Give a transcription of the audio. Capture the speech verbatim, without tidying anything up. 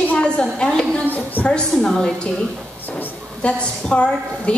Has an elegant personality that sparked the